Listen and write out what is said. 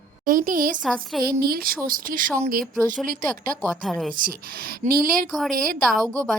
এই নিয়ে শাস্ত্রে নীল ষষ্ঠীর সঙ্গে প্রচলিত একটা কথা রয়েছে, নীলের ঘরে দাও গো।